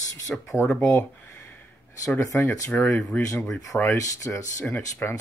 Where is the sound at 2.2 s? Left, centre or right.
Left.